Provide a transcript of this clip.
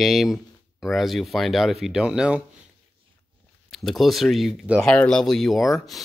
Game, or as you'll find out if you don't know, the higher level you are,